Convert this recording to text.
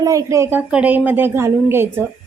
इकडे एका कढईमध्ये घालून घ्यायचं.